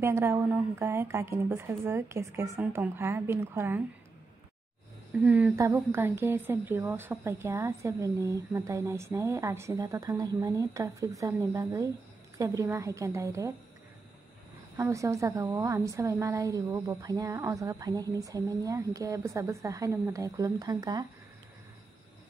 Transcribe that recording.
Background o hwnkhe kakini bwsajwk kes kes wng tongkha bini khorang. Tabuk hwnkha hwnkhe Chebri o sokphaikha, Chebri ni mwtai naisinai RC ghat o thangna hinmani traffic jam ni bagwi Chebri ma haikha direct. Abo se o jaga o Amisa bai malai rio, bo phaina o jaga phaina hinui saimanya, hinkhe bwsa bwsa haino mwtai khulum thangkha.